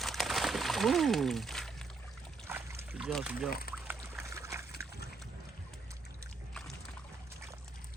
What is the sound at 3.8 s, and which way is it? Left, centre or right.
Trickle, centre.